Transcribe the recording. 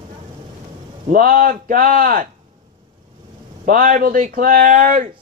Love God. Bible declares.